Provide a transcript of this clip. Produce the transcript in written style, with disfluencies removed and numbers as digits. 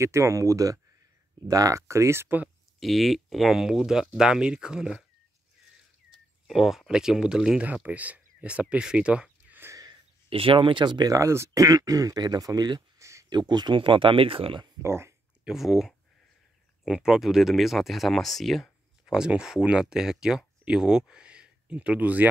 Aqui tem uma muda da Crespa e uma muda da Americana. Ó, olha aqui a muda linda, rapaz. Essa tá perfeita, ó. Geralmente as beiradas, perdão, família, eu costumo plantar americana. Ó, eu vou com o próprio dedo mesmo, a terra tá macia, fazer um furo na terra aqui, ó, e vou introduzir.